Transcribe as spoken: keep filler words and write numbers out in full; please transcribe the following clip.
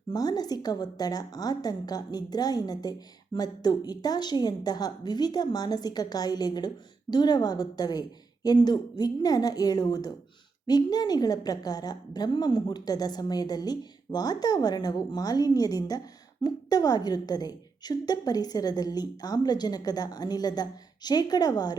ಮಾನಸಿಕ ಒತ್ತಡ, ಆತಂಕ, ನಿದ್ರಾಹೀನತೆ ಮತ್ತು ಹತಾಶೆಯಂತಹ ವಿವಿಧ ಮಾನಸಿಕ ಕಾಯಿಲೆಗಳು ದೂರವಾಗುತ್ತವೆ ಎಂದು ವಿಜ್ಞಾನ ಹೇಳುವುದು. ವಿಜ್ಞಾನಿಗಳ ಪ್ರಕಾರ ಬ್ರಹ್ಮ ಮುಹೂರ್ತದ ಸಮಯದಲ್ಲಿ ವಾತಾವರಣವು ಮಾಲಿನ್ಯದಿಂದ ಮುಕ್ತವಾಗಿರುತ್ತದೆ. ಶುದ್ಧ ಪರಿಸರದಲ್ಲಿ ಆಮ್ಲಜನಕದ ಅನಿಲದ ಶೇಕಡಾವಾರು.